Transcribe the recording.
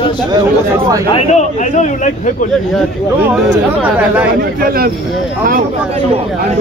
I know you like heckling. Can you tell us how and